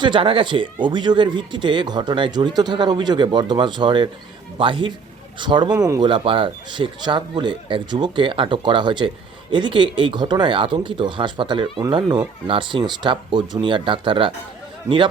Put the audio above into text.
জানা গেছে, অভিযোগের ভিত্তিতে ঘটনায় জড়িত থাকার অভিযোগে বর্ধমান শহরের বাহির সর্বমঙ্গলা পাড়ার শেখ চাঁদ বলে এক যুবককে আটক করা হয়েছে। এদিকে এই ঘটনায় আতঙ্কিত হাসপাতালের অন্যান্য নার্সিং স্টাফ ও জুনিয়র ডাক্তাররা।